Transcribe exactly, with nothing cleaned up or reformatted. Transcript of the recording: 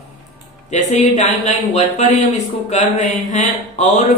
जैसे ये timeline one पर ही हम इसको कर रहे हैं और।